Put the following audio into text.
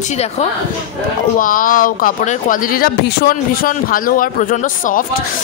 দেখো, ওয়াও, কাপড়ের কোয়ালিটিটা ভীষণ ভীষণ ভালো আর প্রচণ্ড সফট।